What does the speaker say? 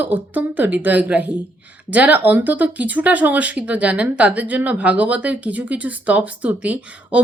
অত্যন্ত হৃদয়গ্রাহী। যারা অন্তত কিছুটা সংস্কৃত জানেন তাদের জন্য ভাগবতের কিছু কিছু স্তব স্তুতি ও